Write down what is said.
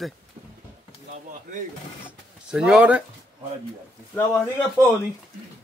La barriga. Señores. La barriga pony.